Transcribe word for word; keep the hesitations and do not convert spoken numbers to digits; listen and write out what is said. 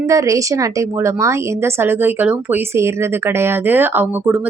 இந்த ரேஷன் அட்டை மூலமாக எந்த சலுகைகளும் போய் சேர்றது கிடையாது. அவங்க குடும்ப.